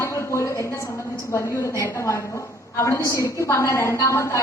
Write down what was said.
പോലും എന്നെ സംബന്ധിച്ച് വലിയൊരു നേട്ടമായിരുന്നു. അവിടുന്ന് ശരിക്കും പറഞ്ഞാൽ രണ്ടാമത്തെ.